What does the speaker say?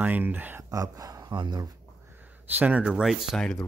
Lined up on the center to right side of the